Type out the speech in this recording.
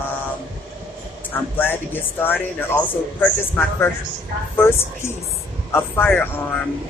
I'm glad to get started and also purchase my first piece of firearm.